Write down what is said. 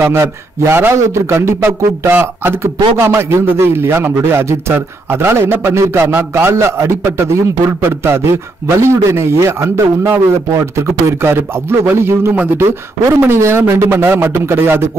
யாராவது ஒருத்தர் கண்டிப்பா கூப்பிட்டா அதுக்கு போகாம இருந்ததே இல்லையா நம்மளுடைய அஜித் சார். அதனால என்ன பண்ணிருக்காருன்னா, காலில் அடிபட்டதையும் பொருட்படுத்தாது வலியுடனேயே அந்த உண்ணாவிரத போராட்டத்திற்கு போயிருக்காரு. அவ்வளவு வலி இருந்தும் வந்துட்டு 1 மணி நேரம் 2 மணி நேரம் மட்டும் கிடையாது.